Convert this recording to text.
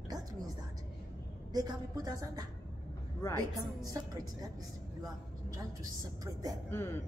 That means that they can be put asunder. They can separate. That is, you are trying to separate them.